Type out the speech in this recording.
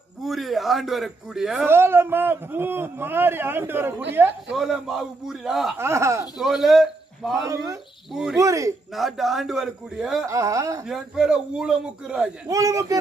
பூரி ஆண்டு வரக்கூடிய சோழமா பூ மாறி ஆண்டு வரக்கூடிய சோழ மாவு பூரியா? சோழ மாவு பூரி நாட்டை ஆண்டு வரக்கூடிய என் பேர ஊழமுக்கு ராஜன். ஊழமுக்கு.